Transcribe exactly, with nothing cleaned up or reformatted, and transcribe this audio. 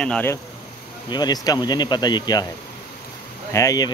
नारियल व्यूअर, इसका मुझे नहीं पता ये क्या है है ये।